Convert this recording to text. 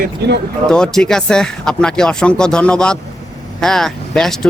তো ঠিক আছে, আপনাকে অসংখ্য ধন্যবাদ। হ্যাঁ, বেস্ট।